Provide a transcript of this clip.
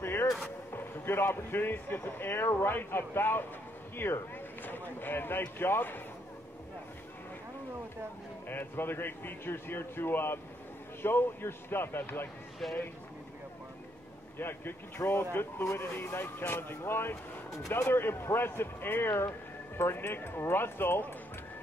Here, some good opportunities to get some air right about here. And nice job. And some other great features here to show your stuff, as we like to say. Yeah, good control, good fluidity, nice challenging line. Another impressive air for Nick Russell.